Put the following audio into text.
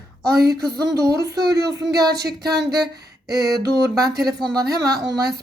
Ay kızım, doğru söylüyorsun gerçekten de. Dur ben telefondan hemen online.